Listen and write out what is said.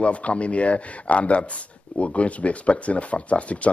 Love coming here, and that we're going to be expecting a fantastic turn.